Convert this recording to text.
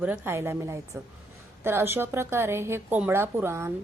खायला मिळायचं. तर अशा प्रकारे हे कोंबडा पुरण.